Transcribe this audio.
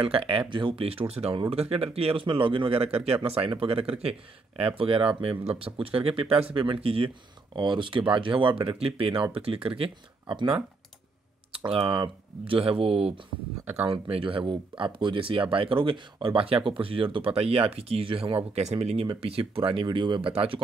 का ऐप जो है वो प्ले स्टोर से डाउनलोड करके डायरेक्टली यार उसमें लॉगिन वगैरह करके अपना साइनअप वगैरह करके ऐप वगैरह आप में मतलब सब कुछ करके पेपैल से पेमेंट कीजिए। और उसके बाद जो है वो आप डायरेक्टली पे नाउ पे क्लिक करके अपना जो है वो अकाउंट में जो है वो आपको जैसे आप बाय करोगे। और बाकी आपको प्रोसीजर तो पता ही है, आपकी कीज़ जो है वो आपको कैसे मिलेंगी, मैं पीछे पुरानी वीडियो में बता चुका हूँ।